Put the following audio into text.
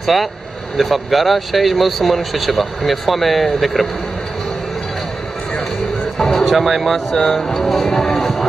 De fapt gara, și aici mă duc să mănânc și eu ceva, că mi-e foame de crăp. Cea mai masă.